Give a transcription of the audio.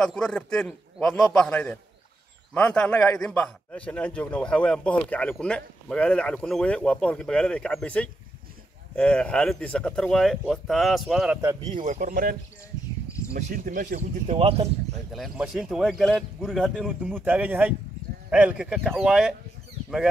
Aad kula rabteen waad noo baahnaydeen, maanta annagaa idin baahan. Meeshan aan joogno waxaa weeyaan boholkii Cali Kunne, magaalada Cali Kunne weeye. Waa boholkii magaalada ay ka cabaysay. Xaaladiisa khatar waaye. Taas waad aragtaa, biyihii way kor mareen. Mashiinta meeshay ku jirtay waatan, mashiinta way galeen. Guriga hadda inuu dumuu taagan yahay, ceelka ka kac waaye.